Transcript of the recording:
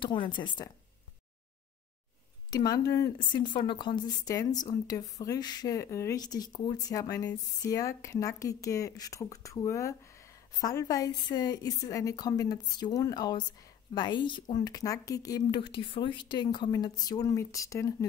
Zitronenzeste. Die Mandeln sind von der Konsistenz und der Frische richtig gut. Sie haben eine sehr knackige Struktur. Fallweise ist es eine Kombination aus weich und knackig, eben durch die Früchte in Kombination mit den Nüssen.